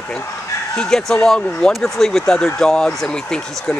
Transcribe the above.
He gets along wonderfully with other dogs, and we think he's going